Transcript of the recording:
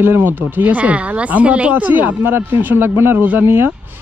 ছেলের মতো, ঠিক আছে? হ্যাঁ, আমার ছেলেই আমরা তো আছি, তুমি। আপনারা টেনশন লাগবে না রোজা নিয়ে।